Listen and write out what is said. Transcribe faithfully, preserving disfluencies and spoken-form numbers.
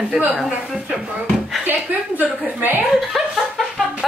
Du har hun har lyst til at prøve. Skal jeg købe den, så du kan smage?